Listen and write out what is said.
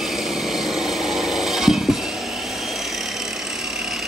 (no speech)